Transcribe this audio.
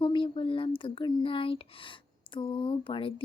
ঘুমিয়ে পড়লাম। তো গুড নাইট। তো পরের দিন।